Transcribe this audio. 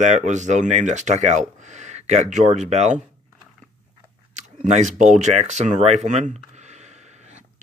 That was the name that stuck out. Got George Bell. Nice Bo Jackson rifleman.